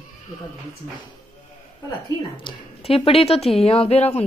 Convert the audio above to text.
एक आध बीच में। भला थी ना। थी, पड़ी तो थी यहाँ, बेरा कोनी।